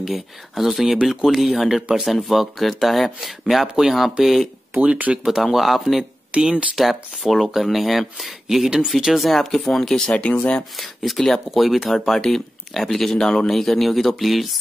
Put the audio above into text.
हाँ दोस्तों, ये बिल्कुल ही 100% वर्क करता है। मैं आपको यहाँ पे पूरी ट्रिक बताऊंगा। आपने 3 स्टेप फॉलो करने हैं। ये हिडन फीचर्स हैं आपके फोन के, सेटिंग्स हैं। इसके लिए आपको कोई भी third party application download नहीं करनी होगी, तो प्लीज।